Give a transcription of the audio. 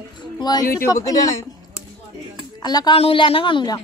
അല്ല, കാണൂല, എന്നെ കാണൂല.